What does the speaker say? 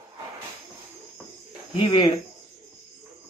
ही वेळ.